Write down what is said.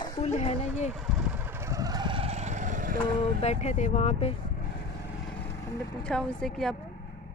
पुल है ना ये, तो बैठे थे वहाँ पे। हमने पूछा उनसे कि आप।